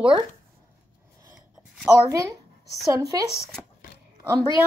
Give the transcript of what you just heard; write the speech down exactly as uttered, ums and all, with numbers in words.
Arven, Stunfisk, Umbreon.